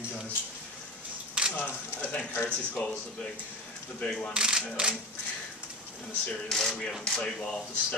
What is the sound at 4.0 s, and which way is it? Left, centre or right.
Speech, left.